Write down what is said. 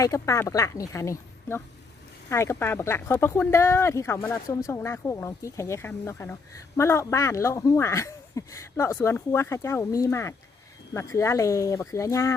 กับปลาบักละนี่ค่ะนี่เนาะ ทายกับปลาบักละขอบพระคุณเด้อที่เขามารับส้มส่งหน้าโคกน้องกิ๊กให้ยายคำเนาะค่ะเนาะมาเลาะบ้านเลาะหัว เลาะสวนครัวค่ะเจ้ามีมาก มะเขือเลมะเขือยาว